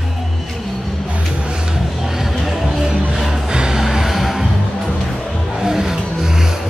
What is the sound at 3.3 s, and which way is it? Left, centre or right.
Music, centre.